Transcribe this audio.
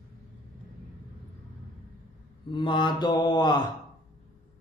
Madoa.